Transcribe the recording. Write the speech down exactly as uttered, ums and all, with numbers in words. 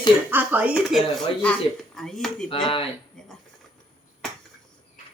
สิบ อ่ะขอยี่สิบ เออขอยี่สิบ อ่ะยี่สิบ ไป นะเดี๋ยวก่อน